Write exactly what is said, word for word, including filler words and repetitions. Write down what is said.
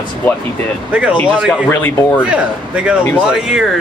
What he did. he They got a lot of just got really bored. Yeah, they got a lot like, of years.